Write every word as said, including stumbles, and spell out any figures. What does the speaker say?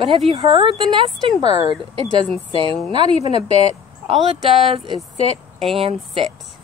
But have you heard the nesting bird? It doesn't sing, not even a bit. All it does is sit and sit.